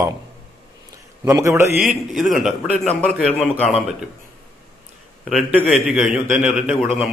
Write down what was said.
നമുക്കിവിടെ ഈ ഇത് കണ്ടോ, ഇവിടെ ഒരു നമ്പർ കയറി നമുക്ക് കാണാൻ പറ്റും. റെഡ് കയറ്റി കഴിഞ്ഞു. Then റെഡിന്റെ കൂടെ നമ്മൾ